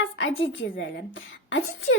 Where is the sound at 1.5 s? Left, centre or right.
Left.